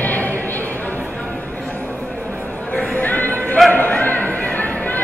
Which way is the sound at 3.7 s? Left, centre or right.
Left.